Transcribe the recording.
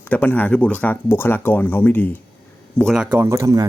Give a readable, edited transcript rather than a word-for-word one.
แต่ปัญหาคือบุคลากรเขาไม่ดี บุคลากรเขาทำงาน